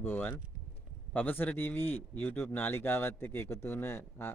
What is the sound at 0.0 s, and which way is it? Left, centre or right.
A man's voice, left.